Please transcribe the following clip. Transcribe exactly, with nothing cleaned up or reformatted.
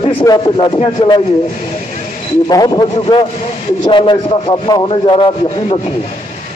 से यहाँ पे लाठियाँ चलाई है, ये बहुत हो चुका। इंशाअल्लाह इसका खात्मा होने जा रहा है, आप यकीन रखिए।